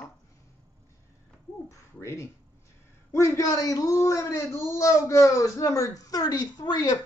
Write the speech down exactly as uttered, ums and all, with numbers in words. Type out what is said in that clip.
Ooh, pretty. We've got a limited logos, number thirty-three of